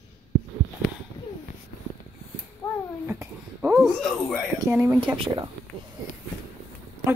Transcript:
Okay. Oh, I can't even capture it all.